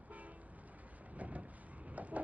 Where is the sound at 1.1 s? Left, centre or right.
Right.